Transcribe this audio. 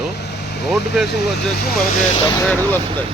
Road facing వచ్చేసి మనకి 70 అడుగులు వస్తుంది.